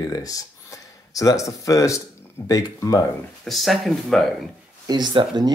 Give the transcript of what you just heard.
This. So that's the first big moan. The second moan is that the new